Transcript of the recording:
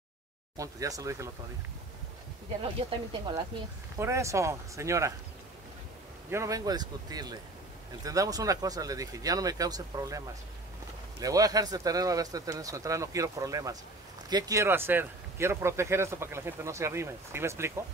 Punto, ya se lo dije el otro día. Yo también tengo las mías. Por eso, señora, yo no vengo a discutirle. Entendamos una cosa, le dije, ya no me cause problemas. Le voy a dejar este terreno a ver este terreno su entrada, no quiero problemas. ¿Qué quiero hacer? Quiero proteger esto para que la gente no se arrime. ¿Sí me explico?